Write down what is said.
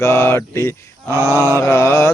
കാട്ടി.